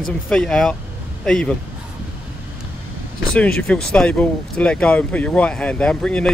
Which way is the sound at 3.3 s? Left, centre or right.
Centre.